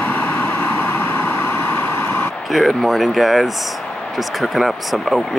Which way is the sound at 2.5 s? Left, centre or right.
Centre.